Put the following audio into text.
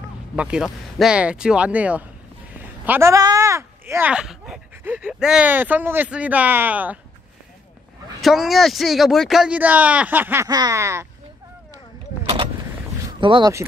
맡기러. 네, 지금 왔네요. 받아라! 야! 네, 성공했습니다. 정연씨, 이거 몰카입니다. 도망갑시다.